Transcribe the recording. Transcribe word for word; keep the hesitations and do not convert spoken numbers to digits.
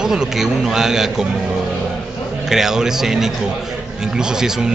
Todo lo que uno haga como creador escénico, incluso si es un